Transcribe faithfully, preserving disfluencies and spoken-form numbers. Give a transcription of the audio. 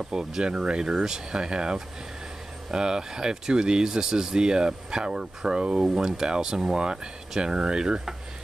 Couple of generators I have. Uh, I have two of these. This is the uh, PowerPro one thousand watt generator.